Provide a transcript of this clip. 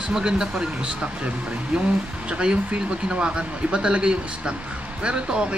Mas maganda pa rin yung stock syempre. Tsaka yung feel pag hinawakan mo, iba talaga yung stock. Pero ito okay.